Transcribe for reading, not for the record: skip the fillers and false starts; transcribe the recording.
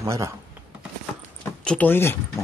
お前ら。ちょっとおいで。もう。